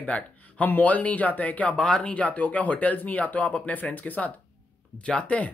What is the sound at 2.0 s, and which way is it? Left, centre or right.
Speech, left.